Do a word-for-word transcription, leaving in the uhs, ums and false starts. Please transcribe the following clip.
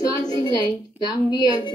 Swaziland, Gambia.